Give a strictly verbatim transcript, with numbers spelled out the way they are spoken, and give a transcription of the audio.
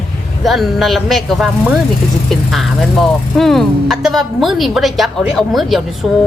อันนั่นละแม่ก็ว่ามือนี่ก็สิเป็นหาแม่นบ่ อืม อันแต่ว่ามือนี่บ่ได้จับเอาเด้เอามือเดียวนี่สู